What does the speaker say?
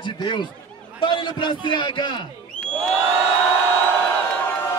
De Deus. Barulho pra CH.